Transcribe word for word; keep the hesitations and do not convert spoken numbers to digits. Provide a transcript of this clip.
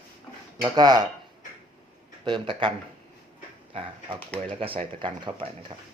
แล้วก็ เติมตะกัน อ่าเอากลวยแล้วก็ใส่ตะกันเข้าไปนะครับ